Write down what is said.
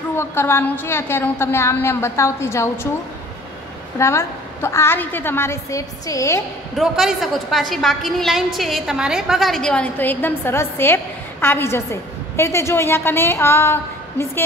પૂર્વક કરવાનું છે. અત્યારે હું તમને આમને આમ બતાવતી જાઉં છું, બરાબર? તો આ રીતે તમારે શેપ્સ છે એ ડ્રો કરી શકો છો. પાછી બાકીની લાઈન છે એ તમારે બગાડી દેવાની, તો એકદમ સરસ શેપ આવી જશે. એ રીતે જો અહીંયા કને મીન્સ કે.